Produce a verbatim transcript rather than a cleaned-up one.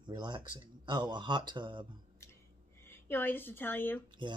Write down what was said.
Relaxing. Oh, a hot tub. You want me just to tell you? Yeah.